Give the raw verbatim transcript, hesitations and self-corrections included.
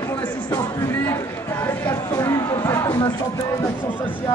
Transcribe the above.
Pour l'assistance publique, les quatre cent mille pour le secteur de la santé et l'action sociale.